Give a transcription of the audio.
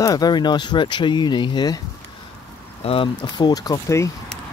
Oh, a very nice retro uni here. A Ford copy.